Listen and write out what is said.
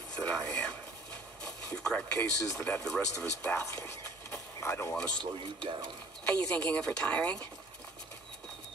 That I am. You've cracked cases that had the rest of us baffled. I don't want to slow you down. Are you thinking of retiring?